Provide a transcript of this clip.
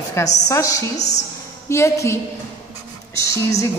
Ficar só x e aqui x igual.